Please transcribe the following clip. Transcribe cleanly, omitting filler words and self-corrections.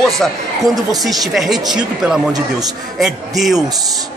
Quando você estiver retido pela mão de Deus. É Deus.